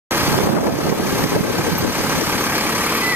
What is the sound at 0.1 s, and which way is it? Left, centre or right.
Boat, right.